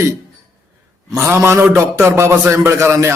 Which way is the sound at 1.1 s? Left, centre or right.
Right.